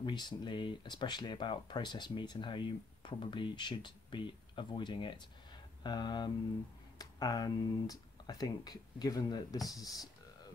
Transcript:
Recently, especially about processed meat and how you probably should be avoiding it. And I think given that this is